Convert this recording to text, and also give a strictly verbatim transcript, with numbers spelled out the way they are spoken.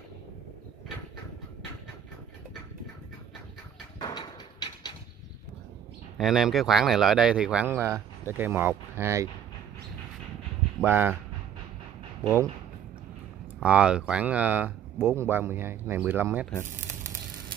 Anh em cái khoảng này lại đây thì khoảng để cây một, hai, ba, bốn, ờ khoảng bốn, ba, mười hai, này mười lăm mét hả?